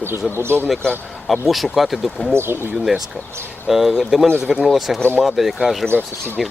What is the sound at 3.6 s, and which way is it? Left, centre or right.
Speech, centre.